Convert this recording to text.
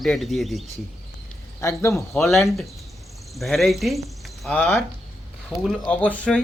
Date দিয়ে দিচ্ছি। একদম হল্যান্ড ভ্যারাইটি। আর ফুল অবশ্যই।